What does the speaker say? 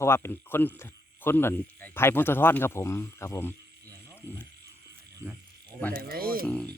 ราะว่าเป็นคนเหมือนไผ่พงศธรครับผมครับผม โอ้บ้าน ไง อืม